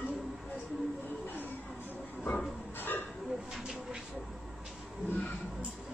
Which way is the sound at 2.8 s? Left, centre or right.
Left.